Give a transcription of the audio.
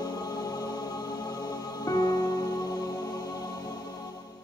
(no speech)